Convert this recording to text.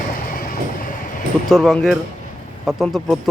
উত্তরবঙ্গের অত্যন্ত প্রত্যন্ত।